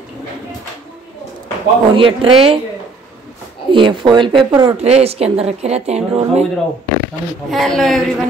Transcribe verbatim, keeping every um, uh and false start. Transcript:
और ये ट्रे, ये फॉइल पेपर और ट्रे इसके अंदर रखे रहते हैं ड्रॉर में। Hello everyone.